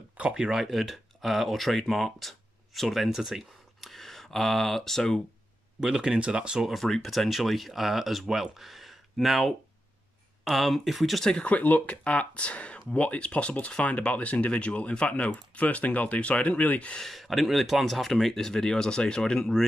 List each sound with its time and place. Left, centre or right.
0.7 s speech: centre
3.1 s speech: centre
3.9 s speech: centre
5.8 s speech: centre
6.6 s speech: centre
11.4 s speech: left
17.0 s speech: centre